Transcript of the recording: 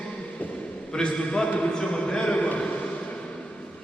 Приступати до цього дерева.